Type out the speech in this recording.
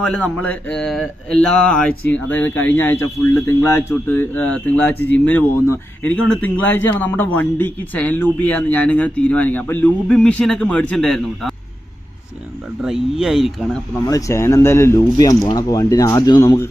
പോലെ നമ്മൾ എല്ലാ ആഴ്ചയും, അതായത് കഴിഞ്ഞ ആഴ്ച ഫുള്ള് തിങ്കളാഴ്ച തൊട്ട് തിങ്കളാഴ്ച ജിമ്മിന് പോകുന്നു. എനിക്കൊണ്ട് തിങ്കളാഴ്ചയാണ് നമ്മുടെ വണ്ടിക്ക് ചെയിൻ ലൂബ് ചെയ്യാന്ന് ഞാനിങ്ങനെ തീരുമാനിക്കാം. അപ്പോൾ ലൂബിങ് മെഷീനൊക്കെ മേടിച്ചിട്ടുണ്ടായിരുന്നു കേട്ടോ. ഡ്രൈ ആയിരിക്കുകയാണ്. അപ്പോൾ നമ്മൾ ചെയിൻ എന്തായാലും ലൂബ് ചെയ്യാൻ പോകണം. അപ്പോൾ വണ്ടിനെ ആദ്യം നമുക്ക്